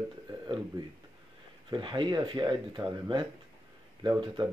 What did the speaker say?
البيض. في الحقيقة في عدة علامات لو.